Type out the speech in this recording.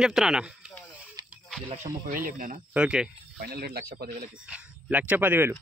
చెప్తున్నా? ఇది 1,30,000 చెప్పినానా. Okay. Final rate 1,10,000కి ఇస్తాను. 1,10,000.